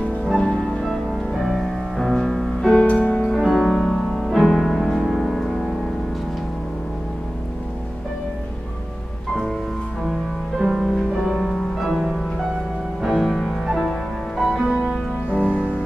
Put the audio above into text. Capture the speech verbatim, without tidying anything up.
(no speech)